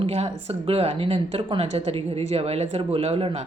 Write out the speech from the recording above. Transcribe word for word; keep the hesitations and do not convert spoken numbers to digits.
घ्या सगळं आणि नंतर कोणाच्या तरी घरी जेवायला जर बोलावलं ना.